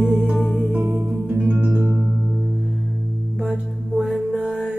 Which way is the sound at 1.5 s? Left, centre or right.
Right.